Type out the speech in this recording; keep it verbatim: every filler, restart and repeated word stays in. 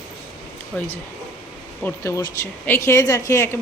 ওই যে পড়তে বসছে। এই খেয়ে যা, খেয়ে একে।